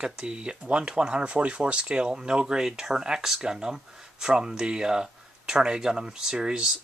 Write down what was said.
At the 1 to 144 scale no grade Turn X Gundam from the Turn A Gundam series.